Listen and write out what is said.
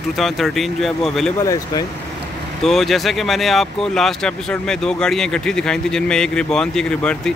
2013 जो है वो अवेलेबल है इस टाइम। तो जैसा कि मैंने आपको लास्ट एपिसोड में दो गाड़ियाँ इकट्ठी दिखाई थी, जिनमें एक रिबॉर्न थी, एक रिबर्थ थी।